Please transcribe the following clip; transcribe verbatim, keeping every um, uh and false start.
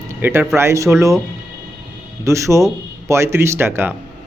এটার প্রাইস হলো দুশো পঁয়ত্রিশ টাকা।